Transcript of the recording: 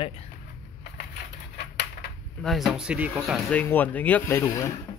Đây, dòng CD có cả dây nguồn, dây nghiếc đầy đủ đây.